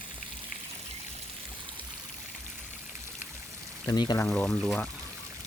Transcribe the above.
ตอนนี้กำลังล้อมรั้ว